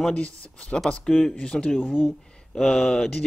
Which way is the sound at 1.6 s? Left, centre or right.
Centre.